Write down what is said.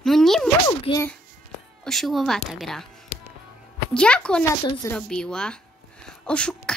No nie mogę. Osiłowata gra. Jak ona to zrobiła? Oszukała.